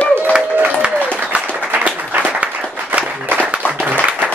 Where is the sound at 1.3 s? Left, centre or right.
Right.